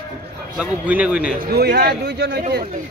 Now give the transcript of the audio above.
বাবু গুইনে গুইনে। দুই, হ্যাঁ, দুইজন হয়েছে।